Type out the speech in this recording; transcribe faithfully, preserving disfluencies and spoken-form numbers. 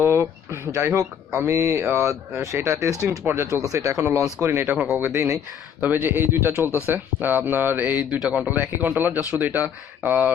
যাই হোক, আমি সেটা টেস্টিং পর্যায়ে চলতেছে, এটা এখনও লঞ্চ করিনি, এটা এখনও কাউকে দিই নাই। তবে যে এই দুইটা চলতেছে, আপনার এই দুইটা কন্ট্রোলার একই কন্ট্রোলার, জাস্ট শুধু এটা।